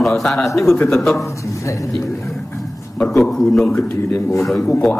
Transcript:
Syaratnya kudu tetep cilik. Mergo gunung gedhe ning ngono iku kok.